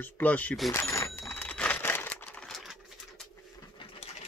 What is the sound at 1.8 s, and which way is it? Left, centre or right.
Crumpling, left.